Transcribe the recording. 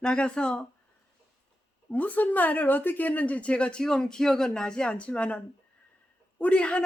나가서 무슨 말을 어떻게 했는지 제가 지금 기억은 나지 않지만은 우리